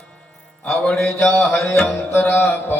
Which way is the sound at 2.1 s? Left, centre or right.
Left.